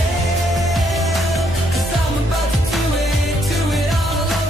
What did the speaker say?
'Cause I'm about to do it all.